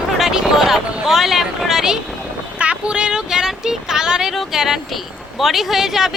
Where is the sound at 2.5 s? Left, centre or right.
Centre.